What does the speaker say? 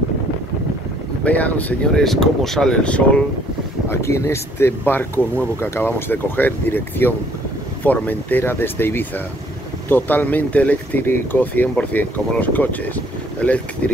Vean, señores, cómo sale el sol aquí en este barco nuevo que acabamos de coger, dirección Formentera desde Ibiza. Totalmente eléctrico 100%, como los coches.